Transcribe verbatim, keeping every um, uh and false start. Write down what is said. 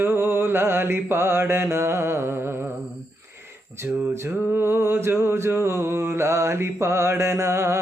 లాలి పాడనా, జో జో జో జో లాలి పాడనా.